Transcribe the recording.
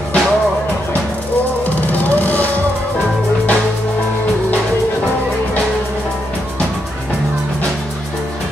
Oh, oh, oh, oh, oh.